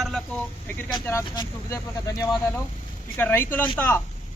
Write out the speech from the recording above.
Agriculture ఆఫీసర్లకు హృదయపూర్వక ధన్యవాదాలు. ఇక రైతులంతా.